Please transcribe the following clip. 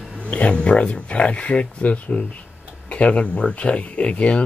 Yeah, Brother Patrick, this is Kevin Burtek again.